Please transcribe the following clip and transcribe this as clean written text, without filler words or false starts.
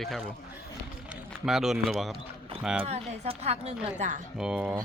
ครับผม มาโดนหรือเปล่าครับ มา ได้สักพักหนึ่งแล้วจ้ะ อ๋อ